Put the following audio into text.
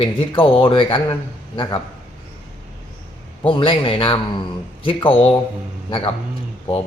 เป็นศิษย์เก่าด้วยกันนั้นนะครับ ผมแรงในนามศิษย์เก่านะครับพอ